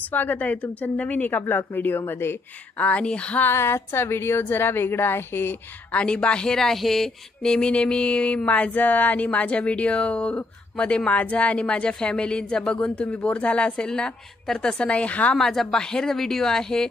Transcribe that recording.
स्वागत आहे तुमचं नवीन एका ब्लॉग व्हिडिओमध्ये. आणि हा आजचा व्हिडिओ जरा वेगळा आहे आणि बाहेर आहे. नेहमी नेहमी माझं आणि माझ्या व्हिडिओमध्ये माझा आणि माझ्या फॅमिलीचा बघून तुम्ही बोर झाला असेल ना, तर तसं नाही. हा माझा बाहेर व्हिडिओ आहे.